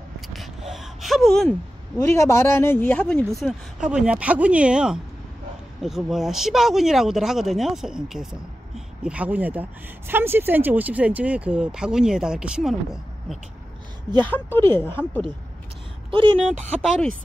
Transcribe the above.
화분, 우리가 말하는 이 화분이 무슨 화분이냐, 바구니예요. 그 뭐야, 씨바구니라고들 하거든요. 이렇게 해서 이 바구니에다 30cm, 50cm 그 바구니에다가 이렇게 심어 놓은 거예요. 이렇게. 이게 한 뿌리예요. 한 뿌리. 뿌리는 다 따로 있어.